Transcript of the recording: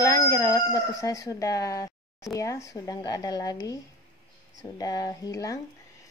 Jerawat batu saya sudah ya, sudah nggak ada lagi, sudah hilang.